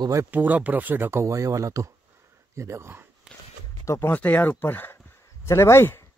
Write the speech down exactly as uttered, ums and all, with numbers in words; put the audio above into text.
तो भाई पूरा बर्फ से ढका हुआ है ये वाला तो, ये देखो। तो पहुंचते यार ऊपर, चले भाई।